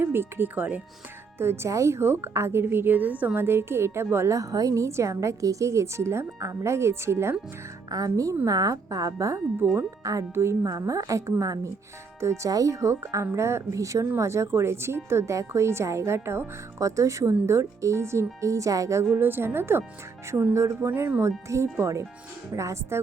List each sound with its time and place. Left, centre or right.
0.0 s a woman's voice: right
1.4 s a woman's voice: right
1.7 s a woman's voice: right
3.3 s speech: right
4.4 s a woman's voice: right
7.9 s a woman's voice: right
10.3 s speech: right
10.6 s a woman's voice: right
12.2 s speech: right
12.5 s a woman's voice: right
19.1 s a woman's voice: right
20.8 s a woman's voice: right